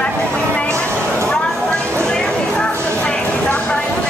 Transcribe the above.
Practically famous. Ron Green's there. He's off the same. He's up by